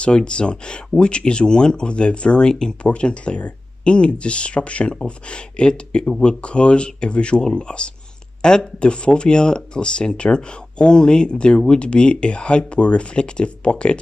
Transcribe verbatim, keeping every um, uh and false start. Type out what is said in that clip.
Zone, which is one of the very important layer. Any disruption of it, it will cause a visual loss. At the foveal center only there would be a hyporeflective pocket.